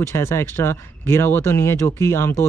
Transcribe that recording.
कुछ ऐसा एक्स्ट्रा गिरा हुआ तो नहीं है जो कि आमतौर।